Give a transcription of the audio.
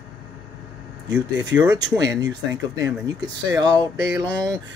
If you're a twin, you think of them. And you could say all day long,